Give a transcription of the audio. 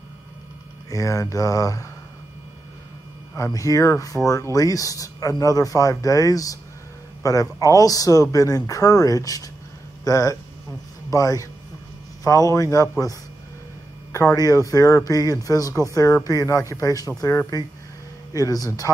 And I'm here for at least another 5 days, but I've also been encouraged that by following up with cardiotherapy and physical therapy and occupational therapy, it is